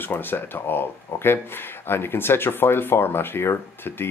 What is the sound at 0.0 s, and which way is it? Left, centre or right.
Speech, left.